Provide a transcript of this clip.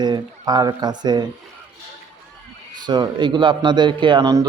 Park আছে। So এগুলো আপনাদেরকে আনন্দ।